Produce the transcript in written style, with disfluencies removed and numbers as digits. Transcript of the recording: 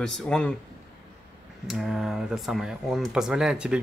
То есть он позволяет тебе.